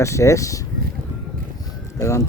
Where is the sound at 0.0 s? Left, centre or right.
Left.